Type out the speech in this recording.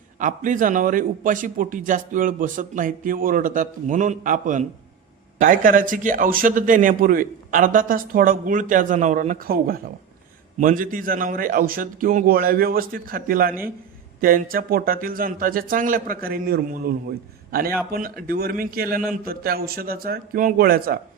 आपली जनावरे उपाशी पोटी जास्त वेळ बसत नाहीत, ते ओरडतात. म्हणून आपण काय करायचे की औषध देण्यापूर्वी अर्धा तास थोडा गूळ त्या जनावरांना खाऊ घालावा, म्हणजे ती जनावरे औषध किंवा गोळ्या व्यवस्थित खातील आणि त्यांच्या पोटातील जंताचे चांगल्या प्रकारे निर्मूलन होईल. आणि आपण डिवर्मिंग केल्यानंतर त्या औषधाचा किंवा गोळ्याचा.